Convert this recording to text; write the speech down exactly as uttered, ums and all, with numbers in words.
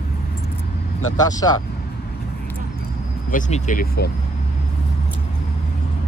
Наташа, возьми телефон.